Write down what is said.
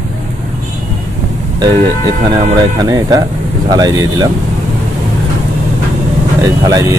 এই এখানে আমরা এখানে এটা ঝালাই দিয়ে দিলাম, এই ঝালাই দিয়ে।